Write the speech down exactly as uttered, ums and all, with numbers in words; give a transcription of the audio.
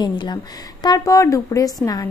নিলাম। তারপর দুপুরে স্নান।